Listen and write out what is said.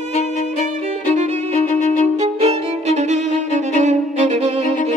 (no speech)